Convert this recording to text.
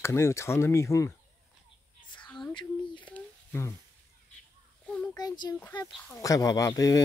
可能有藏着蜜蜂呢。藏着蜜蜂？嗯。我们赶紧快跑！快跑吧，别。